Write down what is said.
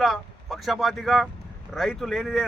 పక్షపాతిగా రైతు లేనిదే.